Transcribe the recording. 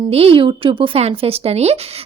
YouTube fan pest అని.